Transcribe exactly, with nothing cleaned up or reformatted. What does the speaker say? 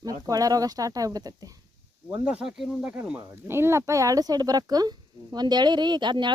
ಮತ್ತು ಕೊಳೆ ರೋಗ ಸ್ಟಾರ್ಟ್ ಆಗಿಬಿಡ್ತೈತಿ. ಒಂದ ಸಾಕೇನು ಒಂದ್ ಹಾಕನಮ್ಮ? ಇಲ್ಲಪ್ಪ, ಎರಡು ಸೈಡ್ ಬರಕ್ಕೆ ಒಂದು ಎಳೀರಿ ಈಗ ಅದನ್ನ.